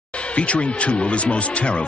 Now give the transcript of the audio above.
Featuring two of his most terrifying.